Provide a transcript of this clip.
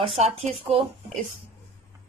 और साथ ही इसको इस।